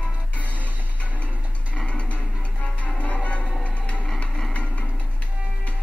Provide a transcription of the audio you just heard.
(no speech)